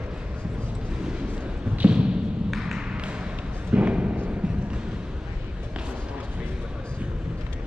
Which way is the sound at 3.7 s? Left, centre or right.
Right.